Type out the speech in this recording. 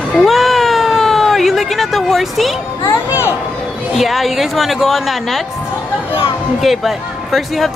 Wow, are you looking at the horsey? Mommy. Yeah, you guys want to go on that next? Yeah. Okay, but first you have to